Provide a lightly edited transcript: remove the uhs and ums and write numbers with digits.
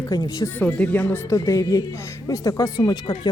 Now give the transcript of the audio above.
699. Ось така сумочка.